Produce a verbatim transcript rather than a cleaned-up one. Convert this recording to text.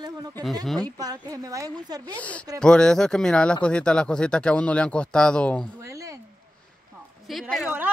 Teléfono que tengo y para que se me vaya en un servicio, creo. Por eso es que mira las cositas, las cositas que a uno le han costado. Duelen. No, sí, pero...